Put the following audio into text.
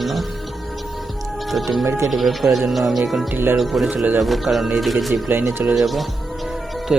তো টিমমেটকে রিভাইভ করার জন্য আমি এখন টিল্লার উপরে চলে যাব, কারণ এইদিকে জিপ লাইনে চলে যাব। তো।